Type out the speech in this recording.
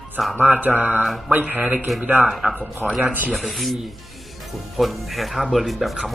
สามารถจะไม่แพ้ในเกมนี้ได้อ่ะผมขออนุญาตเชียร์ไปที่ ขุนพลแฮร์ธ่าเบอร์ลินแบบข